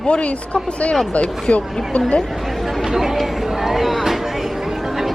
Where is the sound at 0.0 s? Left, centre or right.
Left.